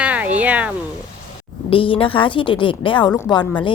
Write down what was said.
เยี่ยม ดีนะคะที่เด็กๆได้เอาลูกบอลมาเล่น